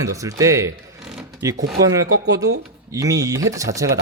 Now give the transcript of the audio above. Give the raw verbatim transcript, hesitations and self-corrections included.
넣었을 때 이 곡관을 꺾어도 이미 이 헤드 자체가.